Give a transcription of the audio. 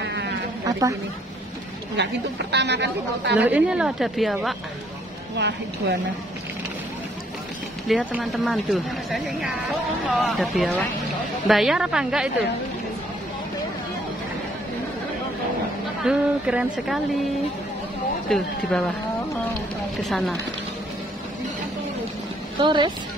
Apa? Enggak, pintu pertama kan pintu utama. Loh, ini loh ada biawak. Wah, iguana. Lihat teman-teman tuh. Ada biawak. Bayar apa enggak itu? Tuh, keren sekali. Tuh di bawah. Ke sana. Turis.